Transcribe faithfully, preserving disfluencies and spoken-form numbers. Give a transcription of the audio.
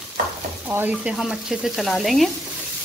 और इसे हम अच्छे से चला लेंगे।